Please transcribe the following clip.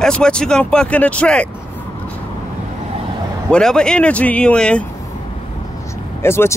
That's what you gonna fucking attract. Whatever energy you in, that's what